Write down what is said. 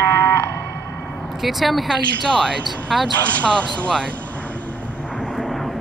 Can you tell me how you died? How did you pass away?